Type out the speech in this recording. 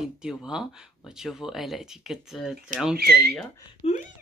نديوها وتشوفوا آلاتي كتعوم حتى هي.